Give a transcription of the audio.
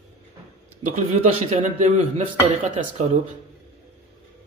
دوك ال viande hachée تاعنا نداويوه نفس الطريقة تاع سكالوب.